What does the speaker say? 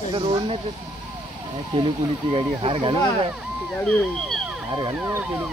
Road नाही. केलुकुलीची गाडी हार घालून, गाडी हार घालून. केलू.